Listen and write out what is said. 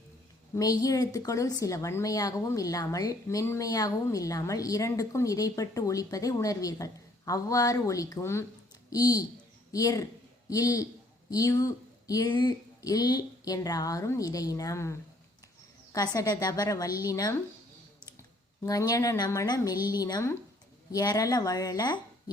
மெய்யெழுத்துக்களுள் சில வன்மையாகவும் இல்லாமல் மென்மையாகவும் இல்லாமல் இரண்டுக்கும் இடைப்பட்டு ஒலிப்பதை உணர்வீர்கள். அவ்வாறு ஒலிக்கும் இ, இர், இல், இவ், இழ், இல் என்ற ஆறும் இடையினம். கசட தபற வல்லினம், ஙஞண ணமண மெல்லினம், யரள வழல.